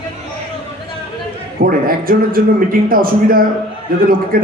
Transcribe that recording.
পরে একজনের জন্য মিটিংটা অসুবিধা, যাতে লোককে।